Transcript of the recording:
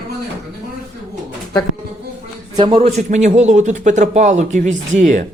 Романенко, не морочте голову. Так Протокол поліції. Це морочить мені голову тут в Петропавловці везде.